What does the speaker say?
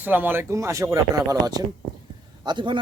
আসসালামু আলাইকুম, আশা করি আপনারা ভালো আছেন। আতিফা।